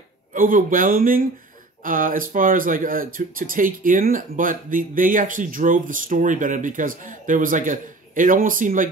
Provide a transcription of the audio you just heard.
Overwhelming as far as like to take in, but they actually drove the story better because there was like it almost seemed like.